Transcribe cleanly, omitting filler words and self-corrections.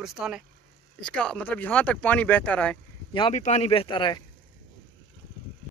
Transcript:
कब्रिस्तान है इसका, मतलब यहाँ तक पानी बहता रहा है, यहाँ भी पानी बहता रहा है।